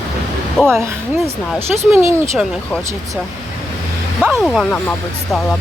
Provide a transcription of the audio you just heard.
Ой, не знаю, щось мені нічого не хочеться. Балована, мабуть, стала.